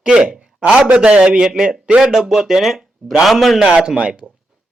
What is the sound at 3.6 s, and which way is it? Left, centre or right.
Speech, centre.